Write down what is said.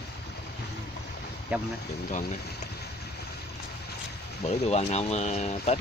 Châm đó. Đụng con đó. Bữa tôi qua năm Tết.